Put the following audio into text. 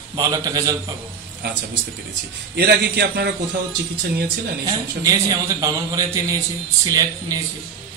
ভালো একটা রেজাল্ট পাবো। আচ্ছা, বুঝতে পেরেছি। এর আগে কি আপনারা কোথাও চিকিৎসা নিয়েছিলেন এই সমস্যার? নিয়েছি, আমাদের ব্রাহ্মণবাড়িয়াতে নিয়েছি, সিলেট নিয়েছি।